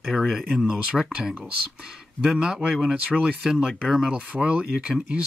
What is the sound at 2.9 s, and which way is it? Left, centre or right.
Speech, right.